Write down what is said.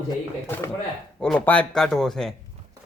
છે એ કઈ ખબર પડે? ઓલો પાઇપ કાઢવો છે.